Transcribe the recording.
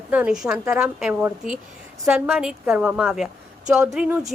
અને શાંતારામ એવોર્ડથી સન્માનિત કરવામાં આવ્યા. ચૌધરીનું.